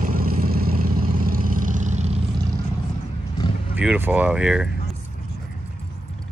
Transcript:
Beautiful out here.